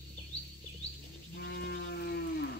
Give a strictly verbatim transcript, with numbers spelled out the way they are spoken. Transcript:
(no speech)